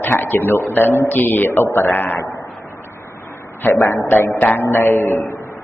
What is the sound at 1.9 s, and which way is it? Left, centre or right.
Speech, left.